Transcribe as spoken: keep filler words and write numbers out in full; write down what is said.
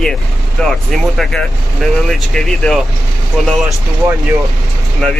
Так, зніму таке невеличке відео по налаштуванню.